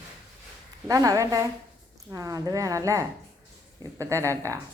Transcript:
ഇതാണോ വേണ്ടേ? ആ, അത് വേണമല്ലേ? ഇപ്പം തരാട്ടാ.